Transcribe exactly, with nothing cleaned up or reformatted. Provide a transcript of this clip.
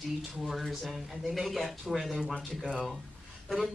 Detours, and, and they may get to where they want to go. But in